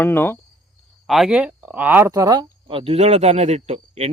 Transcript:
ಮಣ್ಣು, ಹಾಗೆ 6 ಥರ ದ್ವಿದಳ ಧಾನ್ಯದ ಹಿಟ್ಟು.